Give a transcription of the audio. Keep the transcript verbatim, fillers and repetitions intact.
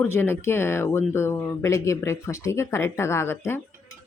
ಮೂರು ಜನಕ್ಕೆ ಒಂದು ಬೆಳಗ್ಗೆ ಬ್ರೇಕ್ಫಾಸ್ಟಿಗೆ ಕರೆಕ್ಟಾಗಿ ಆಗುತ್ತೆ.